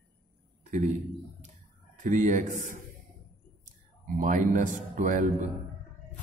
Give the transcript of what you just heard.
3 3x minus 12।